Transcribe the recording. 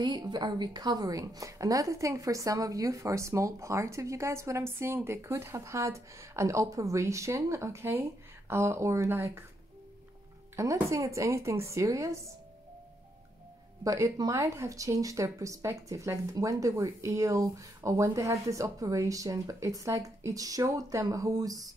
They are recovering. Another thing for some of you, for a small part of you guys, what I'm seeing, they could have had an operation, okay? Or like, I'm not saying it's anything serious, but it might have changed their perspective, like when they were ill or when they had this operation, but it's like it showed them who's